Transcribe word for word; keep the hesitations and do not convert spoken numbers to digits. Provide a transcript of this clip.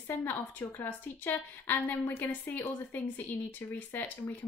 Send that off to your class teacher, and then we're gonna see all the things that you need to research and we can